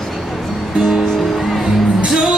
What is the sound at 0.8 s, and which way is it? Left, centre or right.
Music, centre.